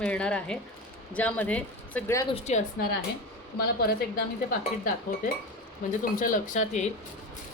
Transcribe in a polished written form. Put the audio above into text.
मिळणार आहे, ज्यामध्ये सगळ्या गोष्टी असणार आहे. तुम्हाला परत एकदा मी ते पाकिट दाखवते, म्हणजे तुमच्या लक्षात येईल.